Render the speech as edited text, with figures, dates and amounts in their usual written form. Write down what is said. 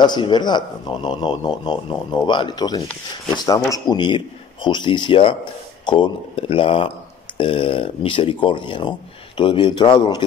Sin verdad. No, no, no, no, no, no, no vale. Entonces necesitamos unir justicia con la misericordia, ¿no? Entonces, bienaventurados los que